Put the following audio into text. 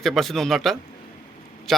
দেখতে পাচ্ছেন ওড়নাটা।